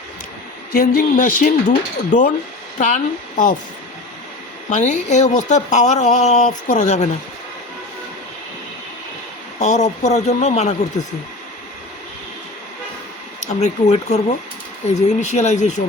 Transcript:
Changing machine, don't turn off, মানে এই অবস্থায় পাওয়ার অফ করা যাবে না। পাওয়ার অফ করার জন্য মানা করতেছি। আমরা একটু ওয়েট করব। এই যে ইনিশিয়ালাইজেশন।